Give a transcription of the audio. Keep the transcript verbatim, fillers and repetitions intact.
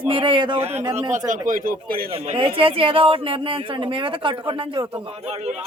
మీరే ఏదో ఒకటి నిర్ణయించండి. దయచేసి ఏదో ఒకటి నిర్ణయించండి. మేమైతే కట్టుకుంటామని చెబుతున్నాం.